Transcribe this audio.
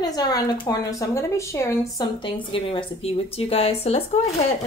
Is around the corner, so I'm going to be sharing some Thanksgiving recipe with you guys. So let's go ahead.